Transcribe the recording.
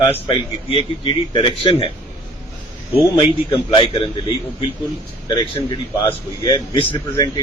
درخواست فائل کیتی ہے کہ جیہڑی ڈائریکشن ہے 2 مئی دی کمپلائی کرن دے لئی، اوہ بالکل ڈائریکشن جیہڑی پاس ہوئی ہے، مس ریپریزنٹیشن۔